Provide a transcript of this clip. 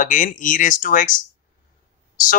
Again e raised to x. So